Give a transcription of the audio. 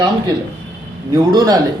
काम केलं, निवडून आले.